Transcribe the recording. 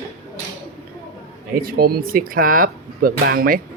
ไหนชมสิครับ เปลือกบางไหม